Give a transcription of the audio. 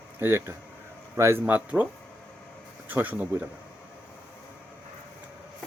এই একটা প্রাইস মাত্র 690 টাকা।